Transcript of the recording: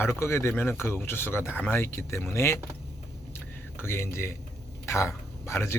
바로 끄게 되면은 그 응축수가 남아 있기 때문에 그게 이제 다 마르지.